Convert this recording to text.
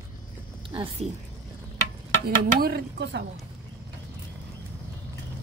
Así. Tiene muy rico sabor.